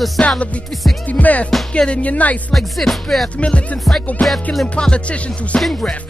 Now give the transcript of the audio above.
Salary, 360 math, getting you nice like Zitz bath. Militant psychopath, killing politicians who skin graft.